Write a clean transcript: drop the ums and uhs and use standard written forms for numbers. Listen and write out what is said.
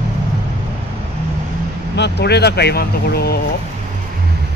まあ取れ高今のところ。